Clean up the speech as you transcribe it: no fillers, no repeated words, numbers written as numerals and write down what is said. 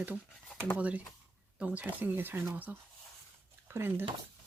그래도 멤버들이 너무 잘생기게 잘 나와서 프렌드.